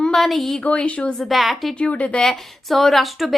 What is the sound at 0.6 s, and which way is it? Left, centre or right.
Speech, left.